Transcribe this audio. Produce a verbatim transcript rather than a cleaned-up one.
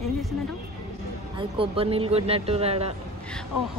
ఏం చేస్తున్నారు? అది కొబ్బరి నీళ్ళు కొట్టినట్టు రాడా. ఓహో.